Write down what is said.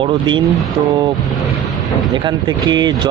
বড়দিন। তো এখান থেকে।